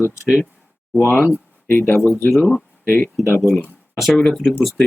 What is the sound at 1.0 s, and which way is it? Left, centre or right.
Speech, left.